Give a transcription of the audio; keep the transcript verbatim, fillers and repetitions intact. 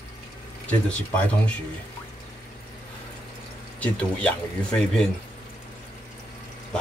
这就是白同学这堵养鱼废片。